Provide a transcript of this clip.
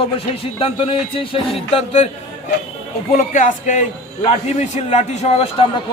সেই সিদ্ধান্ত নিয়েছি। সেই সিদ্ধান্তের উপলক্ষে আজকে এই লাঠি মিছিল, লাঠি সমাবেশটা আমরা।